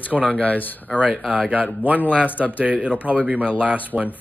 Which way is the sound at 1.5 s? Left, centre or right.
Right.